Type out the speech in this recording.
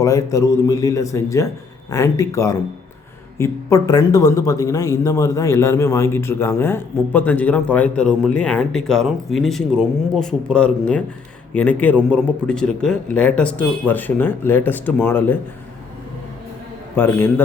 960 மில்லியில் செஞ்ச ஆன்டிக் ஆரம். இப்போ ட்ரெண்டு வந்து பார்த்திங்கன்னா இந்த மாதிரி தான் எல்லாருமே வாங்கிட்டு இருக்காங்க. 35 gram 960 milli antique ஆரம். ஃபினிஷிங் ரொம்ப சூப்பராக இருக்குங்க. எனக்கே ரொம்ப ரொம்ப பிடிச்சிருக்கு. லேட்டஸ்ட்டு வெர்ஷனு, latest model பாருங்கள் எந்த.